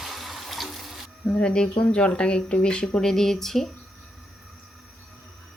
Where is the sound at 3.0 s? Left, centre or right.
Centre.